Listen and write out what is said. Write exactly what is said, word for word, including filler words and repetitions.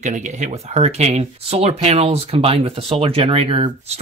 Gonna get hit with a hurricane. Solar panels combined with a solar generator.